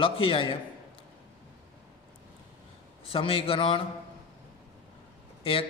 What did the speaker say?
લખીએ અહીંયા સમીકરણ 1.